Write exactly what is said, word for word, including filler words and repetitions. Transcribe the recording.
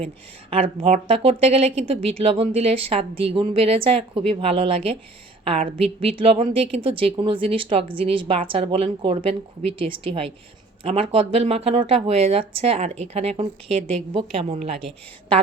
আর ভর্তা করতে গেলে কিন্তু বিট লবণ দিলে স্বাদ দ্বিগুণ বেড়ে যায়, খুবই ভালো লাগে। আর বিট বিট লবণ দিয়ে কিন্তু যে কোনো জিনিস, টক জিনিস বা আচার বলেন করবেন, খুবই টেস্টি হয়। আমার কদবেল মাখানোটা হয়ে যাচ্ছে, আর এখানে এখন খেয়ে দেখব কেমন লাগে। তার।